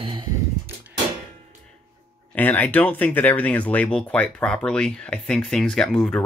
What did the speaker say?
And I don't think that everything is labeled quite properly. I think things got moved around.